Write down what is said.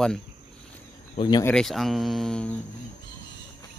Huwag niyong erase ang.